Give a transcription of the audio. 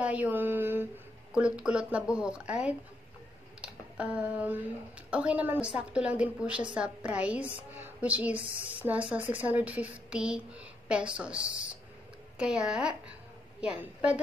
Yung kulot-kulot na buhok ay okay naman, sakto lang din po siya sa price, which is nasa 650 pesos. Kaya, yan. Pwede.